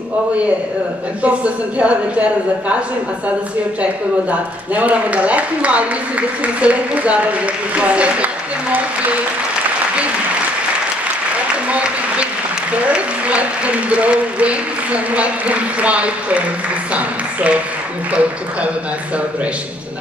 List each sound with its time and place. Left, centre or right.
1.2 s speech: right
3.8 s speech: right
12.8 s speech: right